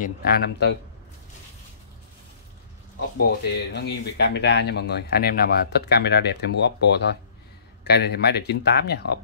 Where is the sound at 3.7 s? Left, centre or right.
Left.